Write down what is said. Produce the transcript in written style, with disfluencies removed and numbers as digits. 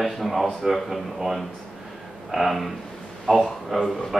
Rechnung auswirken und auch bei